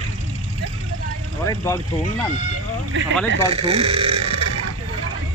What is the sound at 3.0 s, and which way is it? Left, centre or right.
Speech, right.